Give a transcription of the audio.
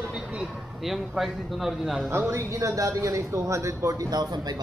250. Yung price nito na original. Ang original dati niya is 240,500.